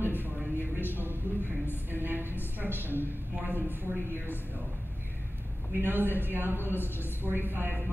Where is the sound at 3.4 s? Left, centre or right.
Right.